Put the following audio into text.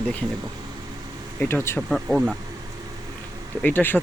দেখে নেব। এটা হচ্ছে আপনার ওড়না। তো এটার সাথে।